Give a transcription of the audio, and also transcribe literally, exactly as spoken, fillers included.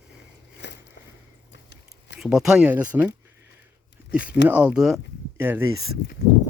Subatan Yaylası'nın ismini aldığı yerdeyiz.